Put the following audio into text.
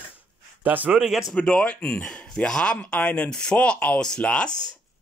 Das würde jetzt bedeuten, wir haben einen Vorauslass.